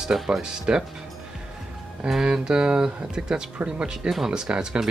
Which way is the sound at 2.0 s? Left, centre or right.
Centre.